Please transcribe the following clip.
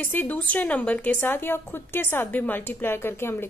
किसी दूसरे नंबर के साथ या खुद के साथ भी मल्टीप्लाई करके हम लिख।